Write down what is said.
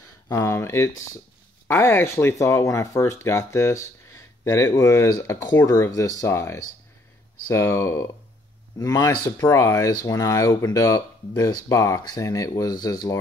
I actually thought when I first got this that it was a quarter of this size. So my surprise when I opened up this box and it was as large.